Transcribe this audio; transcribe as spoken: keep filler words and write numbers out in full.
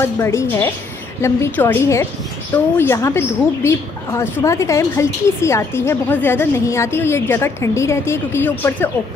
बड़ी है, लंबी चौड़ी है। तो यहाँ पे धूप भी सुबह के टाइम हल्की सी आती है, बहुत ज़्यादा नहीं आती और ये जगह ठंडी रहती है क्योंकि ये ऊपर से ओपन।